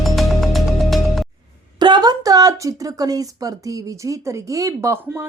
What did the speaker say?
ಪ್ರಬಂಧ ಚಿತ್ರಕಲೆ ಸ್ಪರ್ಧೆ ವಿಜೇತರಿಗೆ ಬಹುಮಾನ.